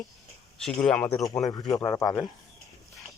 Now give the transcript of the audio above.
শীঘ্রই আমাদের রোপণের ভিডিও আপনারা পাবেন।